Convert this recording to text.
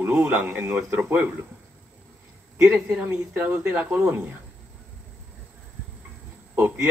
Pululan en nuestro pueblo. ¿Quieres ser administrador de la colonia? ¿O